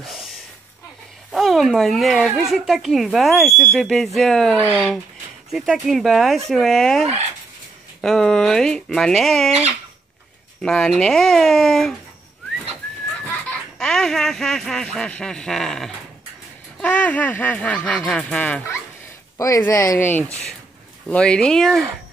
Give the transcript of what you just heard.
Oh, Mané, você tá aqui embaixo, bebezão? Você tá aqui embaixo, é? Oi, Mané. Mané. Ah, ha, ha, ha, ha, ha, ha. Ah, ha, ha, ha, ha, ha, ha. Pois é, gente. Loirinha.